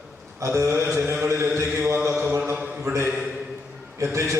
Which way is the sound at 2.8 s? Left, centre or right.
Right.